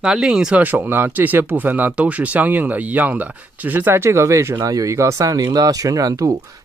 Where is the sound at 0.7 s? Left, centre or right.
Right.